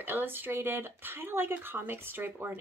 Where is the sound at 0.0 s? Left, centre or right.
Right.